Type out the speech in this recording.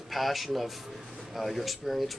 Passion of your experience.